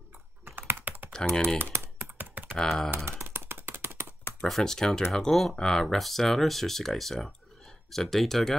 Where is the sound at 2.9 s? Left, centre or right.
Right.